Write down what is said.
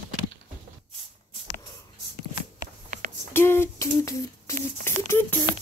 Do, do, do, do, do, do.